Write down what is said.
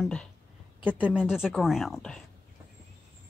Get them into the ground.